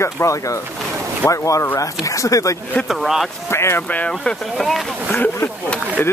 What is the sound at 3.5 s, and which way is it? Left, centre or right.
Speech, left.